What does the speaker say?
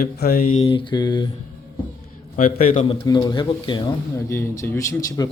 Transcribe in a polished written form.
와이파이로 한번 등록을 해 볼게요. 여기 이제 유심칩을.